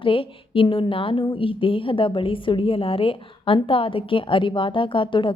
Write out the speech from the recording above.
ಇನ್ನು ನಾನು ಈ ದೇಹದ ಬಳಿ ಸುಳಿಯಲಾರೆ ಅಂತ ಅದಕ್ಕೆ ಅರಿವಾದಾಗ.